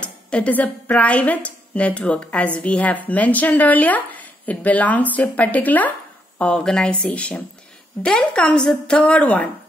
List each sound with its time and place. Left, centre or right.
0.0 s a woman's voice: left
6.3 s speech: left
6.6 s speech: centre
9.0 s speech: left